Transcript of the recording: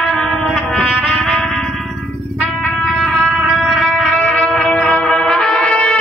(no speech)